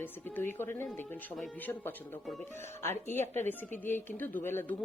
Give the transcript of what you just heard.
Recipe তৈরি করে নেন, দেখবেন সবাই ভীষণ পছন্দ করবে। আর এই একটা রেসিপি দিয়েই কিন্তু দুবেলা।